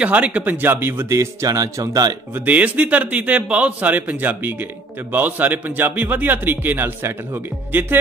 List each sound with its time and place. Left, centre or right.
0.0 s speech: right
2.3 s a man's voice: right